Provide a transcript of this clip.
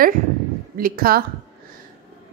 लिखा।